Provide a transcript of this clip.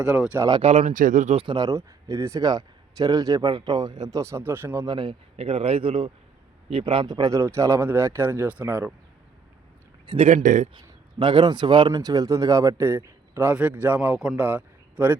ప్రజలు చాలా కాలం నుంచి ఎదురు చూస్తున్నారు. ఈ దిశగా చర్యలు చేపట్టడం ఎంతో సంతోషంగా ఉందని ఇక్కడ రైతులు, ఈ ప్రాంత ప్రజలు చాలామంది వ్యాఖ్యానం చేస్తున్నారు. ఎందుకంటే నగరం శివారు నుంచి వెళ్తుంది కాబట్టి ట్రాఫిక్ జామ్ అవ్వకుండా త్వరిత.